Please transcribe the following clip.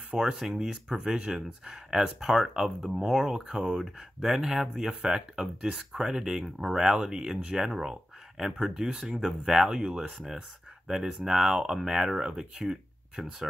Enforcing these provisions as part of the moral code then have the effect of discrediting morality in general and producing the valuelessness that is now a matter of acute concern.